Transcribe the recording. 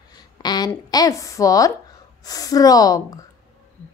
And F for frog.